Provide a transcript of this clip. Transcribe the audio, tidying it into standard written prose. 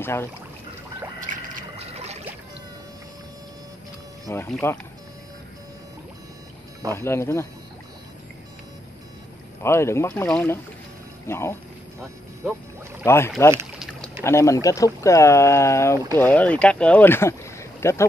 Sao đi. Rồi không có. Rồi lên rồi thế này. Bỏ đi, đừng bắt mấy con nữa. Nhỏ. Rồi, rút. Rồi lên. Anh em mình kết thúc cửa đi cắt ở bên. Kết thúc.